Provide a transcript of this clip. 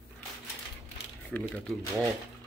If you look at this wall.